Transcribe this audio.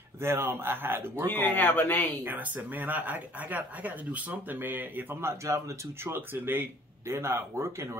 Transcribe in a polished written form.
That I had to work on. You didn't have a name. And I said, man, I got to do something, man. If I'm not driving the two trucks and they're not working.